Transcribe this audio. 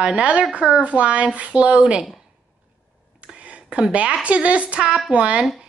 Another curved line floating. Come back to this top one.